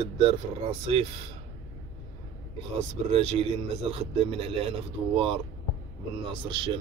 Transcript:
دار في الرصيف الخاص بالراجلين، مازال خدامين عليه هنا في دوار بن ناصر الشمالي.